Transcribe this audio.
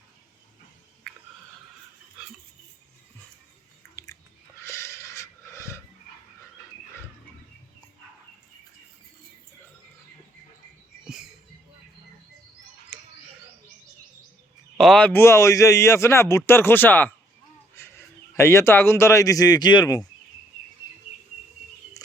ওই বুয়া, ওই যে ই আছে না ভুট্টার খোসা, ইয়ে তো আগুন ধরাই দিছি, কি করবো?